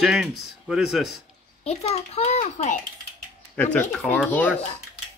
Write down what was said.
James, what is this? It's a car horse. It's a car horse?